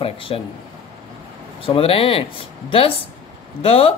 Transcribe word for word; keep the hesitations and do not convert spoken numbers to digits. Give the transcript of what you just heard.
Fraction. समझ रहे हैं? Thus the.